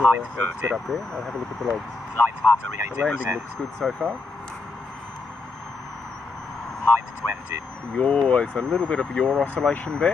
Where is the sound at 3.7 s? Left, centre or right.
Centre.